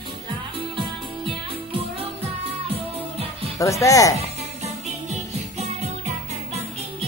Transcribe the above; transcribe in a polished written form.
Lambangnya burung Garuda. Terus teh. Terbang tinggi, Garuda terbang tinggi.